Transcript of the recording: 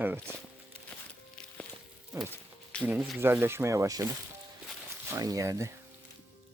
Evet. Evet. Günümüz güzelleşmeye başladı. Aynı yerde.